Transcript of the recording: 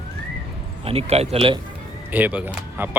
आणि काय झालंय हे बघा, हा.